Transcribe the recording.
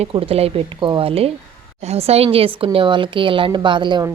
కుడితలై పెట్టుకోవాలి. వ్యవసాయం చేసుకునే వాళ్ళకి ఎలాంటి బాధలే.